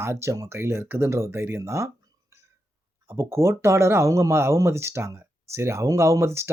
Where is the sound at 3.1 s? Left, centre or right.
Right.